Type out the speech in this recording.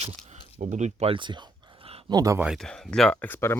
Бо будуть пальці. Ну, давайте. Для експерименту.